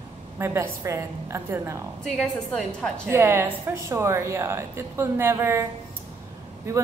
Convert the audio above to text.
My best friend until now. So you guys are still in touch? Yes, for sure. Yeah. It will never, we will